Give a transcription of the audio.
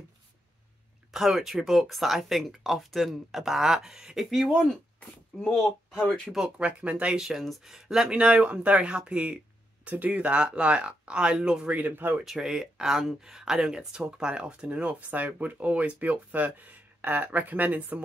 Poetry books that I think often about. If you want more poetry book recommendations, let me know. I'm very happy to do that. Like, I love reading poetry and I don't get to talk about it often enough, so would always be up for recommending some.